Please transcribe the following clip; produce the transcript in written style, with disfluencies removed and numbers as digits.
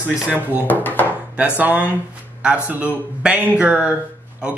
Simple. That song, absolute banger.